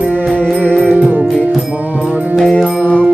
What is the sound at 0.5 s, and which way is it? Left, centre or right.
Music, left.